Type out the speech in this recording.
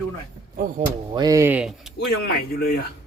ดูหน่อย โอ้โห อุ้ยยังใหม่อยู่เลยอ่ะ